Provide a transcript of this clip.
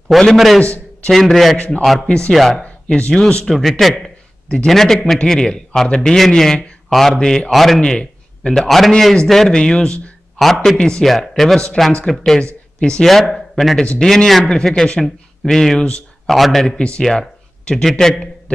Polymerase chain reaction or PCR is used to detect the genetic material or the DNA or the RNA. When the RNA is there, we use rtPCR, reverse transcriptase PCR. When it is DNA amplification, we use ordinary PCR to detect the